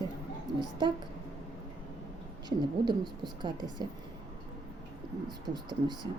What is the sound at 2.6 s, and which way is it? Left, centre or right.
Speech, centre.